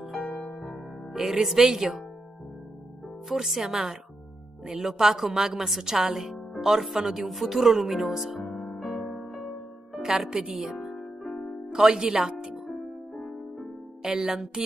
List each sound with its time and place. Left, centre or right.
0.1 s music: centre
1.1 s speech: centre
3.3 s a woman's voice: centre
8.5 s music: left
9.1 s music: centre
9.9 s speech: centre
11.0 s music: centre
11.7 s speech: centre
12.7 s music: centre
14.0 s speech: centre